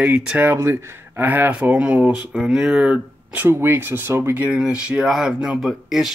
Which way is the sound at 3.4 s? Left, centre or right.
Right.